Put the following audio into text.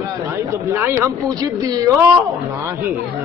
नहीं हम पूछी दियो। नहीं।